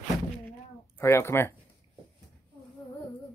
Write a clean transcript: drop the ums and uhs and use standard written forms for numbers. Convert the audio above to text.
Hurry up, come here.